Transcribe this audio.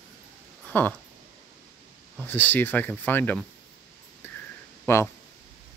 Huh. I'll have to see if I can find them. Well,